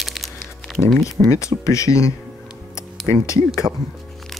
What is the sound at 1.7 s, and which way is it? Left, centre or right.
Speech, left.